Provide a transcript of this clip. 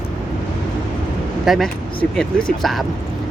ได้ไหม11 หรือ 13